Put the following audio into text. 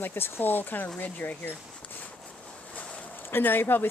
Like this whole kind of ridge right here. And now you're probably